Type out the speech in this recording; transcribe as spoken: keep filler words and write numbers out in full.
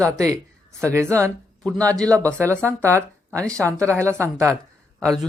जाते. सगळेजण पुन्हा आजीला बसायला सांगतात आणि शांत राहायला सांगतात. अर्जुन.